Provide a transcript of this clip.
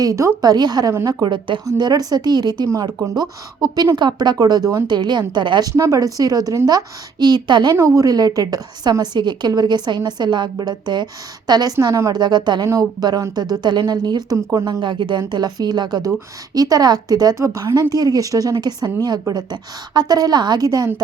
ಇದು ಪರಿಹಾರವನ್ನು ಕೊಡುತ್ತೆ. ಒಂದೆರಡು ಸತಿ ಈ ರೀತಿ ಮಾಡಿಕೊಂಡು ಉಪ್ಪಿನ ಕಾಪಡ ಕೊಡೋದು ಅಂತೇಳಿ ಅಂತಾರೆ. ಅರಿಶಿನ ಬಳಸಿರೋದ್ರಿಂದ ಈ ತಲೆನೋವು ರಿಲೇಟೆಡ್ ಸಮಸ್ಯೆಗೆ, ಕೆಲವರಿಗೆ ಸೈನಸ್ ಎಲ್ಲ ಆಗಿಬಿಡುತ್ತೆ, ತಲೆ ಸ್ನಾನ ಮಾಡಿದಾಗ ತಲೆನೋವು ಬರೋವಂಥದ್ದು, ತಲೆನಲ್ಲಿ ನೀರು ತುಂಬ್ಕೊಂಡಂಗಾಗಿದೆ ಅಂತೆಲ್ಲ ಫೀಲ್ ಆಗೋದು, ಈ ಥರ ಆಗ್ತಿದೆ. ಅಥವಾ ಬಾಣಂತಿಯರಿಗೆ ಎಷ್ಟೋ ಜನಕ್ಕೆ ಸನ್ನಿ ಆಗಿಬಿಡುತ್ತೆ, ಆ ಥರ ಎಲ್ಲ ಆಗಿದೆ ಅಂತ.